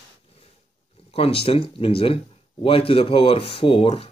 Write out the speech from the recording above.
Constant بنزل، y to the power 4.